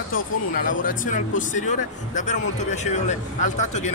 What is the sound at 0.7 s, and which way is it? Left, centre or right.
A man's voice, left.